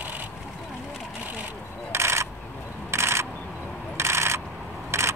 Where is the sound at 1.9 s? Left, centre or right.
Right.